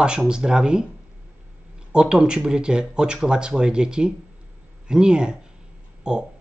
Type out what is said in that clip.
Vašom zdraví, o tom, či budete očkovať svoje deti. Nie o